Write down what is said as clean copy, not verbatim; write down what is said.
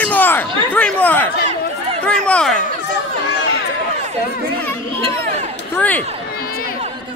Three more! Three more! Three more! Three!